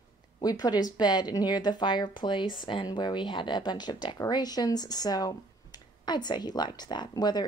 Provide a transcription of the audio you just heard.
We put his bed near the fireplace and where we had a bunch of decorations, so I'd say he liked that. Whether